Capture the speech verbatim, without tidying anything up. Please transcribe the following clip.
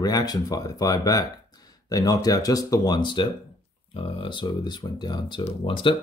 Reaction fire, they fired back. They knocked out just the one step. Uh, so this went down to one step.